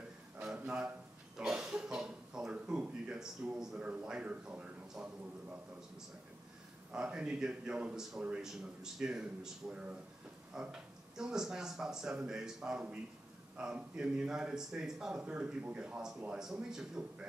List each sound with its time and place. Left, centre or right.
0.4 s cough: centre
3.8 s speech: centre
6.9 s speech: centre